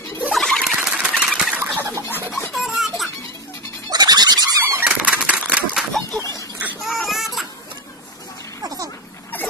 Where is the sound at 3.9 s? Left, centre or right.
Right.